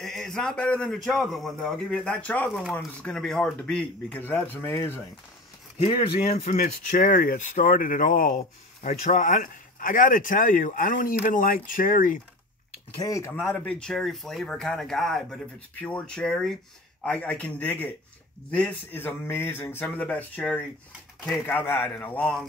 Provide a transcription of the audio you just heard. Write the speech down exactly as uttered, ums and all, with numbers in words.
It's not better than the chocolate one, though. I'll give you that chocolate one's gonna be hard to beat because that's amazing. Here's the infamous cherry. It started it all. I try. I, I gotta tell you, I don't even like cherry cake. I'm not a big cherry flavor kind of guy, but if it's pure cherry, I, I can dig it. This is amazing. Some of the best cherry cake I've had in a long